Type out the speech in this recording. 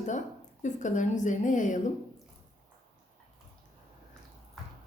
Da yufkaların üzerine yayalım.